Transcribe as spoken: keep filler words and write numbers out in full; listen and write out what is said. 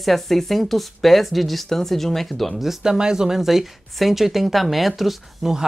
A seiscentos pés de distância de um McDonald's. Isso dá mais ou menos aí cento e oitenta metros no